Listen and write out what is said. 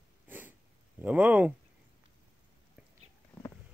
Come on.